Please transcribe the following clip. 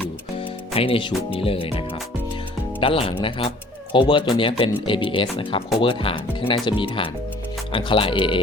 อยู่ให้ในชุดนี้เลยนะครับ ด้านหลังนะครับ cover ตัวนี้เป็น ABS นะครับ cover ถ่านข้างในจะมีถ่าน Alkaline AA